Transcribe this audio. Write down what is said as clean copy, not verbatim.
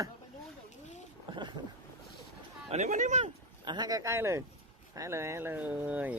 อันนี้มานี่มาอ่ะให้ใกล้ๆเลย ให้เลยให้เลย